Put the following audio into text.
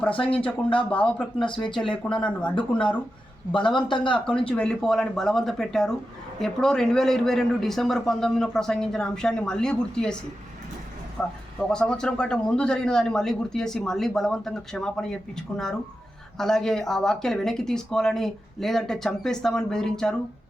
ప్రసంగించకుండా, భావప్రకటన స్వేచ్ఛ లేకుండా నన్ను అడ్డుకున్నారు. బలవంతంగా అక్కడి నుంచి వెళ్ళిపోవాలని బలవంత పెట్టారు. ఎప్పుడో 2022 డిసెంబర్ 19న ప్రసంగించిన అంశాన్ని మళ్ళీ గుర్తు చేసి, ఒక సంవత్సరం కంటే ముందు జరిగిన దాన్ని మళ్ళీ గుర్తు చేసి మళ్ళీ బలవంతంగా క్షమాపణ చెప్పించుకున్నారు. అలాగే ఆ వాక్యాలు వెనక్కి తీసుకోవాలని, లేదంటే చంపేస్తామని బెదిరించారు.